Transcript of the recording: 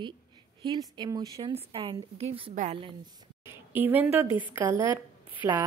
Heals emotions and gives balance. Even though this color flower